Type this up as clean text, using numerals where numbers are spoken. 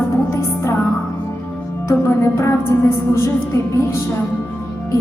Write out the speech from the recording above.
Забутий страх, то би неправді не служив ти більше.